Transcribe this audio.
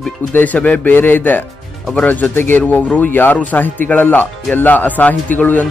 ಉದ್ದೇಶವೇ ಬೇರೆ ಇದೆ. ಅವರ ಜೊತೆಗೆ ಇರುವವರು ಯಾರು ಸಾಹಿತಿಗಳಲ್ಲ, ಎಲ್ಲ ಅಸಾಹಿತಿಗಳು.